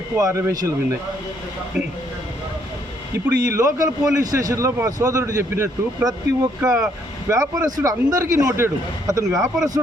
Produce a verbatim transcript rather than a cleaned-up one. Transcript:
ఎక్కువ ఆర్యవైశ్యులు ఉన్నాయి. ఇప్పుడు ఈ లోకల్ పోలీస్ స్టేషన్లో మా సోదరుడు చెప్పినట్టు ప్రతి ఒక్క వ్యాపారస్తుడు అందరికీ నోటెడు. అతను వ్యాపారస్తుడు.